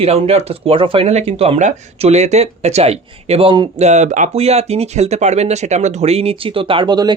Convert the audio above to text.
রাউন্ডে অর্থাৎ কোয়ার্টার ফাইনালে কিন্তু আমরা চলে যেতে চাই। এবং আপুইয়া তিনি খেলতে পারবেন না সেটা আমরা ধরেই নিচ্ছি, তো তার বদলে